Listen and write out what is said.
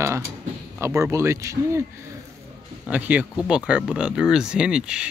A borboletinha. Aqui é cuba, carburador Zenith.